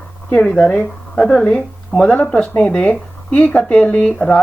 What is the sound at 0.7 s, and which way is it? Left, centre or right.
Speech, left.